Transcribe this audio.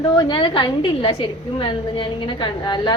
ഞാനത് കണ്ടില്ല ശരിക്കും. ഞാനിങ്ങനെ അല്ലാതെ.